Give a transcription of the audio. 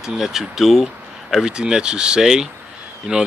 Everything that you do, everything that you say, you know.